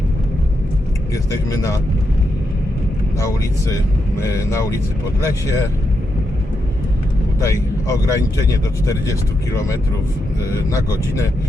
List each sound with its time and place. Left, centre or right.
1.1 s speech: centre
3.2 s speech: centre
7.4 s speech: centre
10.5 s speech: centre